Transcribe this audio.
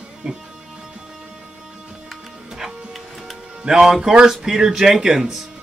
Now on course, Peter Jenkins.